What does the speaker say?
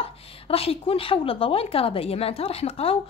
راح يكون حول الظواهر الكهربائية، معناتها راح نقراو.